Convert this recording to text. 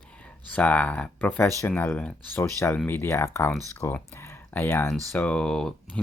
Sa professional social media accounts ko. Ayan, so.